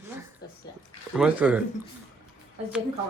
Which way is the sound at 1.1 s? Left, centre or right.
Centre.